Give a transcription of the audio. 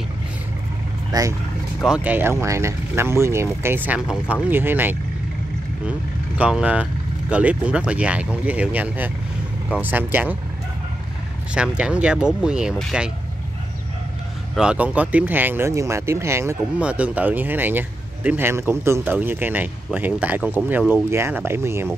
Đây có cây ở ngoài nè, 50.000 một cây sam hồng phấn như thế này. Con clip cũng rất là dài, con giới thiệu nhanh ha. Còn sam trắng, sam trắng giá 40.000 một cây. Rồi con có tím than nữa, nhưng mà tím than nó cũng tương tự như thế này nha. Tím than nó cũng tương tự như cây này, và hiện tại con cũng giao lưu giá là 70.000 một.